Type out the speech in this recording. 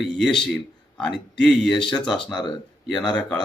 यश येईल आणि ते यशच असणारं येणाऱ्या काळात.